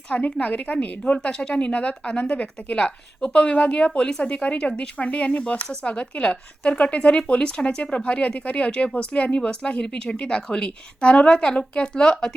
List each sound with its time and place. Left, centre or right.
0.1 s a woman's voice: left